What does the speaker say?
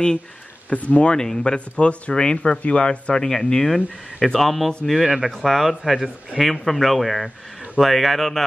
This morning, but it's supposed to rain for a few hours starting at noon. It's almost noon and the clouds had just came from nowhere. Like, I don't know.